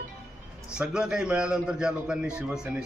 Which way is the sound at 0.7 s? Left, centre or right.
Centre.